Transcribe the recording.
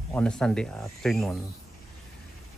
On a Sunday afternoon.